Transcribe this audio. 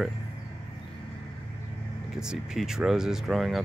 You can see peach roses growing up.